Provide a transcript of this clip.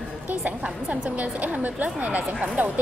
Cái sản phẩm Samsung Galaxy S20 Plus này là sản phẩm đầu tiên.